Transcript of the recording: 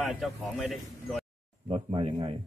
เจ้าของไม่ได้โดย รถมายังไง